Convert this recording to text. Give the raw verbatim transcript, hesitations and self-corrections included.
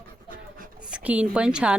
Skin पण छान.